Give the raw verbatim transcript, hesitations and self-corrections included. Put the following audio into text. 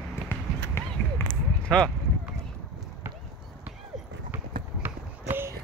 자.